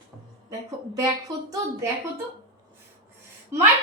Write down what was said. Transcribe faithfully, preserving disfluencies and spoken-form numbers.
দেখো দেখো তো দেখো তো, মাই।